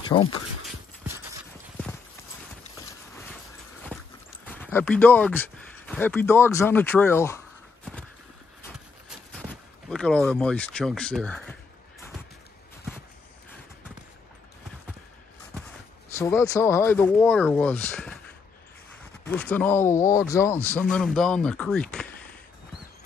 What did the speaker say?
Chump. Happy dogs. Happy dogs on the trail. Look at all the ice chunks there. So that's how high the water was. Lifting all the logs out and sending them down the creek.